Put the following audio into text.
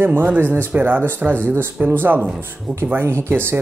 Demandas inesperadas trazidas pelos alunos, o que vai enriquecer